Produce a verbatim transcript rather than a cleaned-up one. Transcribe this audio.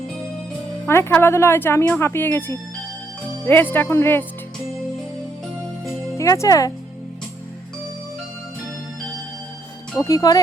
অনেক খেলাধুলা হয়েছে, আমিও হাঁপিয়ে গেছি। রেস্ট এখন, রেস্ট, ঠিক আছে? ও কি করে?